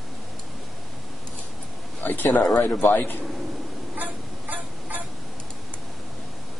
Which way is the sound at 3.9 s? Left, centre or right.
Right.